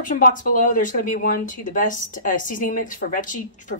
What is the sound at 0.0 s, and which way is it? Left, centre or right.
Speech, left.